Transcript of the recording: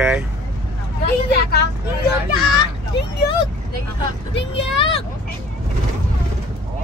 Chiến dược. Chiến dược. Chiến dược.